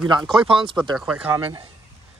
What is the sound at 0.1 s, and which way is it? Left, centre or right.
Speech, centre.